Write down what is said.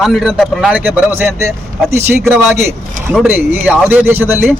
ನೀಡಿರುವಂಥ ಪ್ರಣಾಳಿಕೆ ಭರವಸೆಯಂತೆ ಅತಿ ಶೀಘ್ರವಾಗಿ ನೋಡ್ರಿ, ಈ ಯಾವುದೇ ದೇಶದಲ್ಲಿ.